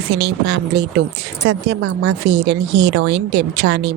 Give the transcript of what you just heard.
Cine family 2. Satyabhama serial heroine Debjani.